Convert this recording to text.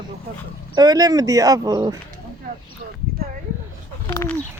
Öyle mi diyor abu?